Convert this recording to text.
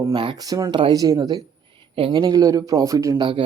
Maximum try ചെയ്യുന്നത് എങ്ങനെയെങ്കിലും ഒരു പ്രോഫിറ്റ് ഉണ്ടാക്കുക.